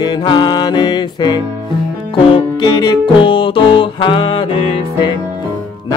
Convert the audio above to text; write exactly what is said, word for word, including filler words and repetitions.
하늘색, 코끼리 코도 하늘색.